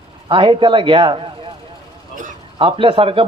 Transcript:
आहे त्याला घ्या. आपल्यासारखं.